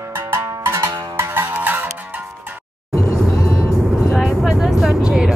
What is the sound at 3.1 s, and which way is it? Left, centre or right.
Vehicle, left.